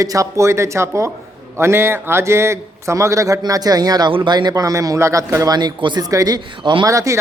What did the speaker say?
છાપવું હોય તે છાપો. અને આ જે સમગ્ર ઘટના છે, અહીંયા રાહુલભાઈને પણ અમે મુલાકાત કરવાની કોશિશ કરી અમારાથી.